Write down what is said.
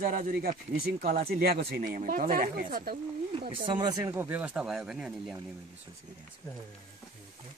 जराजुरीका finishing कला चाहिँ ल्याएको छैन यहाँ, मैले तलै राखेको छु। संरक्षणको व्यवस्था भयो भने अनि ल्याउने मैले सोचिरहेको छु।